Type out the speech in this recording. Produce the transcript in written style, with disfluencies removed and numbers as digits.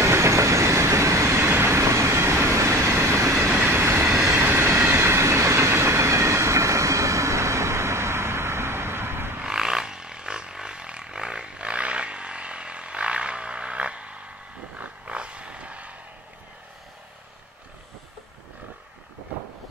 (no speech)